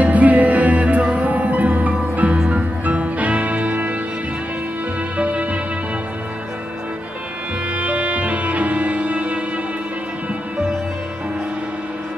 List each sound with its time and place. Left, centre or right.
0.0 s music: right
2.3 s music: centre
2.8 s music: right
5.1 s music: right
7.7 s music: right